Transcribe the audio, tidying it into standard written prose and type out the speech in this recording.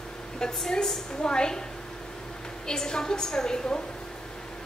But since y is a complex variable,